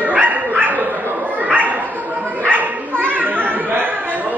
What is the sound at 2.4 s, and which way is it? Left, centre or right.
Bow-wow, right.